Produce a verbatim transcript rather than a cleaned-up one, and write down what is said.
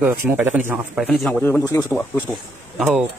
个屏幕摆在分离机上啊，摆分离机上，我这个温度是六十度啊，六十度。然后。